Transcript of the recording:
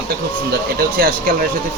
এটা খুব সুন্দর। এটা হচ্ছে অ্যাশ কালারের সাথে।